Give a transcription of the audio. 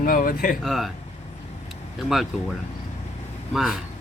ว่าว่าเด้ เออจังบ่าวโจล่ะ มา